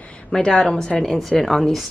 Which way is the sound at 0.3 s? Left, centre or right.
Centre.